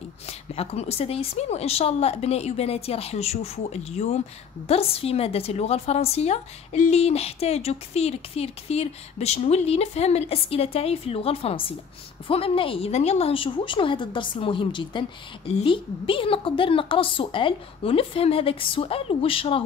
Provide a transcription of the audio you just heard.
معكم الأستاذة ياسمين، وإن شاء الله أبنائي وبناتي راح نشوفوا اليوم درس في مادة اللغة الفرنسية اللي نحتاجه كثير كثير كثير باش نولي نفهم الأسئلة تاعي في اللغة الفرنسية. مفهوم أبنائي؟ إذا يلا نشوفوا شنو هذا الدرس المهم جدا اللي به نقدر نقرأ السؤال ونفهم هذاك السؤال واش راه.